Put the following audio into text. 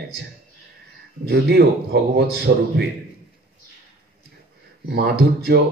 যদিও ভগবত স্বরূপের মাধুর্য।